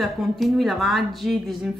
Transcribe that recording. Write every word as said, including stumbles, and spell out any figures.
Da continui lavaggi, disinfezioni.